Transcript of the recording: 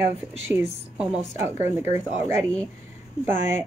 She's almost outgrown the girth already, but